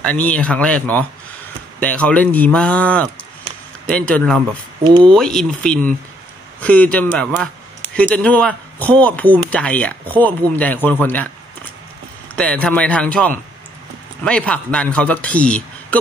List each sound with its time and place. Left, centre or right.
0.0 s a man's voice: centre
4.8 s speech: centre
5.1 s a man's voice: centre
12.4 s a man's voice: centre